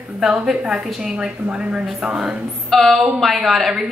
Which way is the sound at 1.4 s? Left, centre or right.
Centre.